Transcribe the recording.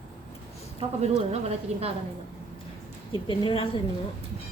เขาก็ไม่รู้หรอกนะว่าเราจะกินข้าวตอนไหนเนาะ กินเป็นไม่รักใส่หมู